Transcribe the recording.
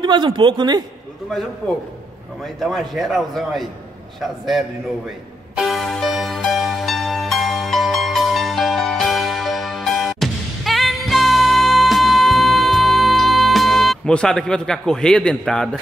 Mais um pouco, né? Tudo mais um pouco. Vamos aí dar uma geralzão aí. Deixar zero de novo aí. Moçada, aqui vai trocar correia dentada.